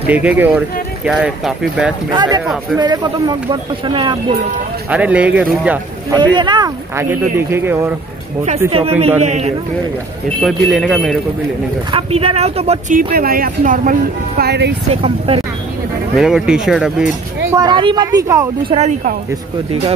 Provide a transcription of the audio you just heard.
देखेंगे और क्या है, काफ़ी बेस्ट मिल रहा है यहाँ पे। मेरे को तो मग बहुत पसंद है, आप बोलो। अरे ले गए, रुक जा, अभी आगे तो देखेंगे और बहुत सी शॉपिंग करने की है। फिर क्या, इसको भी लेने का, मेरे को भी लेने का। आप इधर आओ तो बहुत चीप है भाई, आप नॉर्मल प्राइस से कंपेयर। मेरे को टी शर्ट अभी फरारी मत दिखाओ, दूसरा दिखाओ। इसको दिखा।